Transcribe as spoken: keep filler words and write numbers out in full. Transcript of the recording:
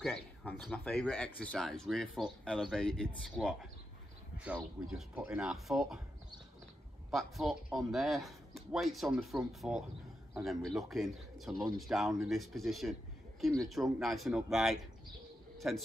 Okay, on to my favourite exercise, rear foot elevated squat. So we just put in our foot, back foot on there, weights on the front foot, and then we're looking to lunge down in this position, keeping the trunk nice and upright. ten.